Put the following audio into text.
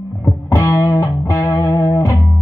(no speech)